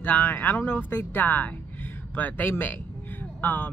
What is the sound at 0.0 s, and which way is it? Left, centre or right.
A woman's voice, left.